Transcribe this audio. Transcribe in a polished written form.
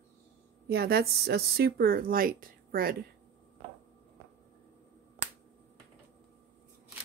Yeah, that's a super light red.